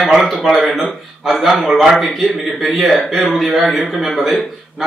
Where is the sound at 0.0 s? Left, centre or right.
Centre.